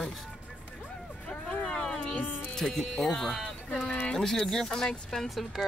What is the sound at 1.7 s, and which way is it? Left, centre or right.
Speech, left.